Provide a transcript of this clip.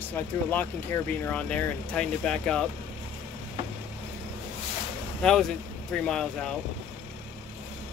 So I threw a locking carabiner on there and tightened it back up. That was at 3 miles out.